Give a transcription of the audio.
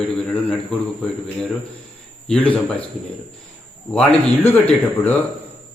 పోయినాడు, నడిపి కొడుకు కోయటి పోయినారు, ఇల్లు సంపాదించుకున్నారు. వాళ్ళకి ఇల్లు కట్టేటప్పుడు.